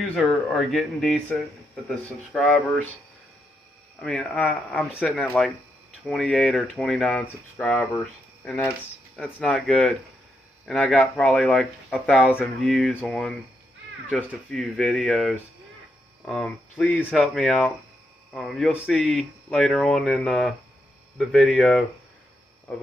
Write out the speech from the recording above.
Views are getting decent, but the subscribers, I mean, I'm sitting at like 28 or 29 subscribers, and that's not good. And I got probably like 1,000 views on just a few videos. Please help me out. You'll see later on in the video of